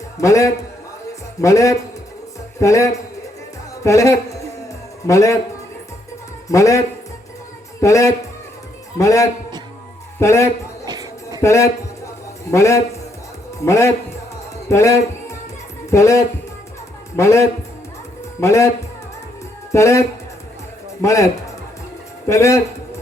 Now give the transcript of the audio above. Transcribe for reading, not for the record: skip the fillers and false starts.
मळ्यात मळ्यात तळ्यात तळ्यात मळ्यात मळ्यात तळ्यात मळ्यात तळ्यात तळ्यात मळ्यात मळ्यात तळ्यात तळ्यात मळ्यात मळ्यात तळ्यात मळ्यात तळ्यात.